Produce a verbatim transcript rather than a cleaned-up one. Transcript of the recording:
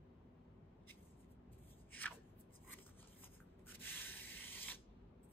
(no speech)